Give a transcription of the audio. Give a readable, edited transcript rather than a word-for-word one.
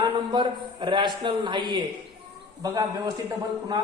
Number rational नाहीये. बघा व्यवस्थित डबल पुन्हा.